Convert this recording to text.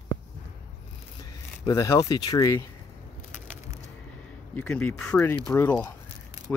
With a healthy tree, you can be pretty brutal with